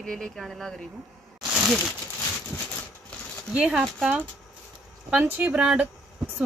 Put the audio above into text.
लिए लेके आने लग रही हूँ। ये देखिए, ये है आपका पंछी ब्रांड।